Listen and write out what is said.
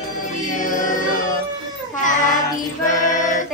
Happy birthday.